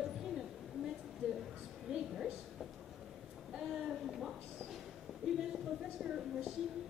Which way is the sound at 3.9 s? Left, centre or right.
Centre.